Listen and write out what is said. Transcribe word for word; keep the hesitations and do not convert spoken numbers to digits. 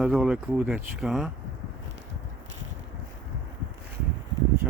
Na dole kłódeczka.